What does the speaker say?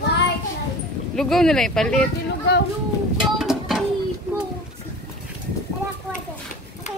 Lugaw na lang ipalit. Lugaw.